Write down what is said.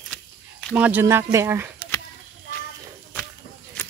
Mga junak there.